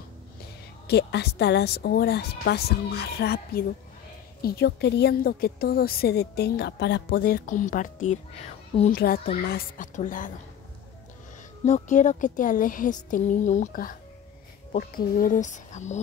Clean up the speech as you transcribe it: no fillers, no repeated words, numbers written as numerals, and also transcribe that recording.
Que hasta las horas pasan más rápido y yo queriendo que todo se detenga para poder compartir un rato más a tu lado. No quiero que te alejes de mí nunca, porque eres el amor.